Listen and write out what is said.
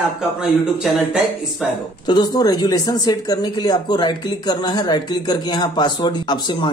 आपका अपना YouTube channel take sparrow. तो दोस्तों रेजुलेशन सेट करने के लिए आपको राइट क्लिक करना है। राइट क्लिक करके यहाँ पासवर्ड आपसे।